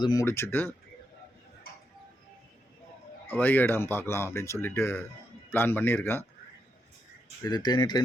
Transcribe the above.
அது முடிச்சுட்டு வைகை டேம் பார்க்கலாம் அப்படின்னு சொல்லிட்டு பிளான் பண்ணியிருக்கேன். இது தேனி ட்ரெயின்.